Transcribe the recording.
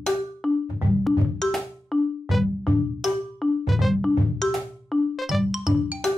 (no speech)